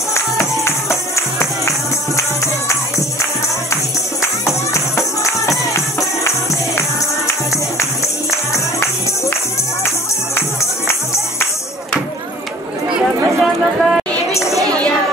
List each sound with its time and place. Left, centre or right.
0.1 s music: left
13.0 s chatter: centre